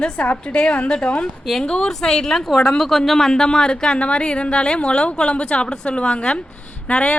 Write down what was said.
சாப்பிட்டுட்டே வந்துட்டோம். எங்கள் ஊர் சைட்லாம் உடம்பு கொஞ்சம் மந்தமாக இருக்குது அந்த மாதிரி இருந்தாலே மிளகு குழம்பு சாப்பிட சொல்லுவாங்க. நிறைய.